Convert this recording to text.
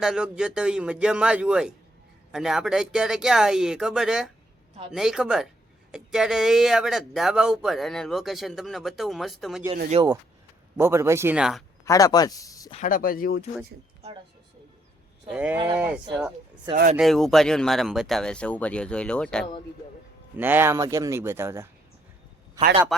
લોક જોતો હોય ઈ મજામાં જ હોય. અને આપણે અત્યારે ક્યાં આવીએ ખબર હે? નહીં ખબર? અત્યારે એ આપણે ધાબા ઉપર અને લોકેશન તમને બતાવું, મસ્ત મજાનું. જોવો, બપોર પછીના 5:30, 5:30 જેવું થયું છે. એ સ નહીં, ઉભા રહ્યો ને, મારામાં બતાવે છે. ઉભા રહ્યો, જોઈ લો ટાઈમ. ને આમાં કેમ નહીં બતાવતા? 5:30.